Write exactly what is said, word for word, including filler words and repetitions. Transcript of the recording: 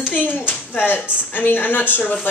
The thing that, I mean, I'm not sure what, like,